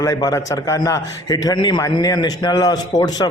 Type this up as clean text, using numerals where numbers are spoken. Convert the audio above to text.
ભારત સરકારના હેઠળની માન્ય નેશનલ સ્પોર્ટ્સ.